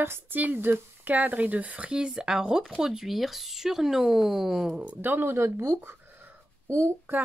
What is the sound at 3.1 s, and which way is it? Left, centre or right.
Speech, centre.